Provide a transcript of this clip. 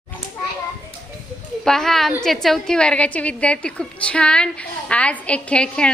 पहा, आमचे चौथी वर्गाचे विद्यार्थी खूप छान आज एक खेळ खेळणार.